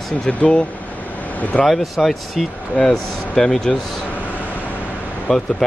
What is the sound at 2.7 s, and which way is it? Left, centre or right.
Speech, centre.